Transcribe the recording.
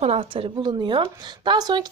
Anahtarı bulunuyor. Daha sonra